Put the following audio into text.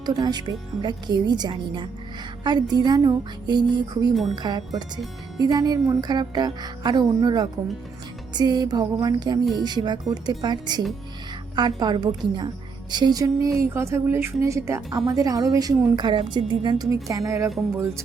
আসবে আমরা কেউই জানি না। আর দিদানও এই নিয়ে খুবই মন খারাপ করছে। দিদানের মন খারাপটা আরও অন্যরকম, যে ভগবানকে আমি এই সেবা করতে পারছি আর পারবো কি না। সেই জন্যে এই কথাগুলো শুনে সেটা আমাদের আরও বেশি মন খারাপ যে দিদান তুমি কেন এরকম বলছো।